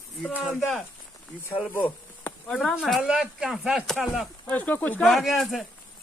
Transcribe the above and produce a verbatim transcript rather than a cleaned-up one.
ये छलबो। छलक कहाँ सा छलक? इसको कुछ कर। भाग यहाँ से।